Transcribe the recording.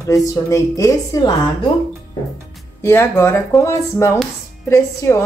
Pressionei esse lado e agora com as mãos pressiono.